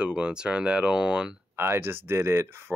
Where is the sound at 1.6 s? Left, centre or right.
Right.